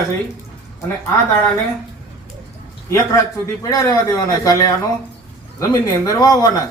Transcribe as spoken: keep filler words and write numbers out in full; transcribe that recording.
છે અને આ દાણાને એક રાત સુધી પડ્યા રહેવા દેવાના. કાલે આનો જમીનની અંદર વાવવાના.